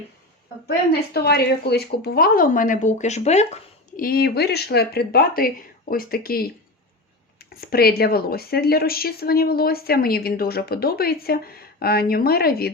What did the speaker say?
Певне з товарів я колись купувала, у мене був кешбек, і вирішила придбати ось такий спрей для волосся, для розчісування волосся. Мені він дуже подобається. Нюмера від